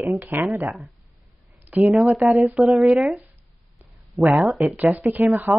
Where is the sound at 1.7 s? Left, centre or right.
Right.